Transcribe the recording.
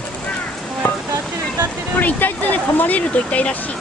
これ痛いとね、噛まれると痛いらしい。